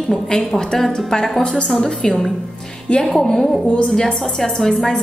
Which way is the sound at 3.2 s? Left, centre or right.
Centre.